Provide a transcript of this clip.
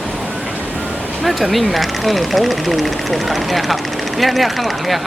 น่าจะนิ่งนะเออเพราะผมดูโฟกัสเนี่ยครับ เนี่ยข้างหลังเนี่ยครับ